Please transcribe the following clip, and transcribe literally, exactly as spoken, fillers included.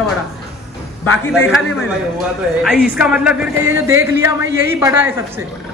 बड़ा, बाकी देखा नहीं मैंने। हुआ तो है। आई, इसका मतलब फिर क्या, ये जो देख लिया मैं, यही बड़ा है सबसे।